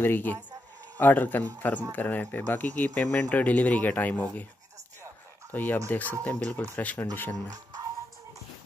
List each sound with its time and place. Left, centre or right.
0.0 s speech: left
5.5 s speech: left